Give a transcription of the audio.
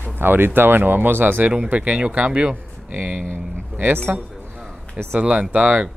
Ahorita, bueno, vamos a hacer un pequeño cambio en esta. Esta es la dentada.